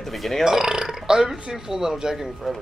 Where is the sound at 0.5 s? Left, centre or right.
Centre.